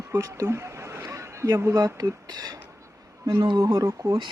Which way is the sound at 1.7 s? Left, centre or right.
Right.